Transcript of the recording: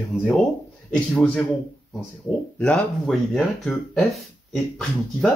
De 0 et qui vaut 0 dans 0, là, vous voyez bien que f est primitivable.